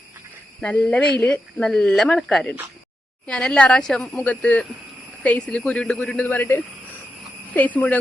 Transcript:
നല്ല വെയില്, നല്ല മഴക്കാരുണ്ട്. ഞാൻ എല്ലാ പ്രാവശ്യം മുഖത്ത് ഫേസിൽ കുരുണ്ട് കുരുണ്ട് എന്ന് പറഞ്ഞിട്ട് ഫേസ് മുഴുവൻ.